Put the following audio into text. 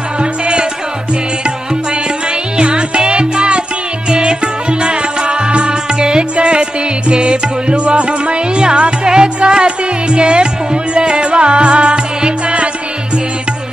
छोटे छोटे रोपै मैया के काती के फूलवा। के कती के फुलवा मैया के कती के फूलवा। के काती के।